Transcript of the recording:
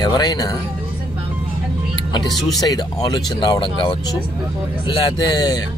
ఎవరైనా అంటే సూసైడ్ ఆలోచన రావడం కావచ్చు, లేకపోతే.